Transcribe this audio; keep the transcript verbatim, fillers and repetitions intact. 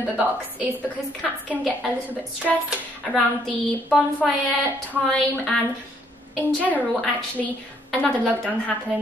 Box is because cats can get a little bit stressed around the bonfire time, and in general actually another lockdown happened.